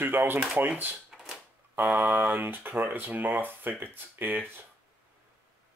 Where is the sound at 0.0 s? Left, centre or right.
Right.